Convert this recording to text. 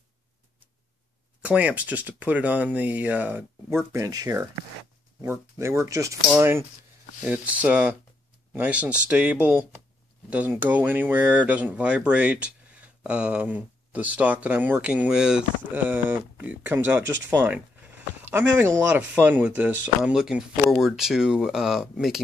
Clamps just to put it on the workbench here. They work just fine. It's nice and stable. Doesn't go anywhere, doesn't vibrate. The stock that I'm working with comes out just fine. I'm having a lot of fun with this. I'm looking forward to making